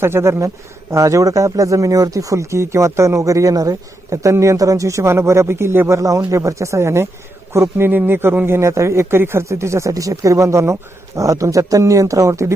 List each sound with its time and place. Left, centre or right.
0.0 s a man's voice: right
6.0 s a man's voice: right